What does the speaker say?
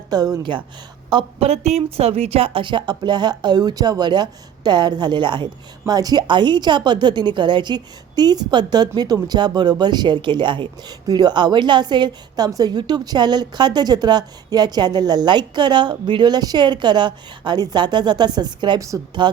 तळून घ्या. अप्रतिम चवीच्या अशा आपल्या ह्या अळूच्या वड्या तयार झालेल्या आहेत. माझी आई ज्या पद्धतीने करायची तीच पद्धत मी तुमच्याबरोबर शेअर केली आहे. व्हिडिओ आवडला असेल तर आमचं यूट्यूब चॅनल खाद्यजत्रा या चॅनलला लाईक करा, व्हिडिओला शेअर करा आणि जाता जाता सबस्क्राईबसुद्धा.